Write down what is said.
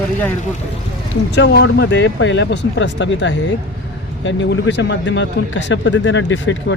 जाहीर करतो. तुमच्या वॉर्डमध्ये पहिल्यापासून प्रस्तावित आहेत, या निवडणुकीच्या माध्यमातून कशा पद्धतीने डिफीट किंवा